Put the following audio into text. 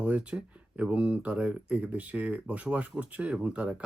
হয়েছে এবং তারা এই দেশে বসবাস করছে এবং তারা।